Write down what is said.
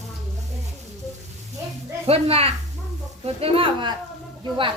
เพิ่นว่า เพิ่นไปว่าอยู่วัด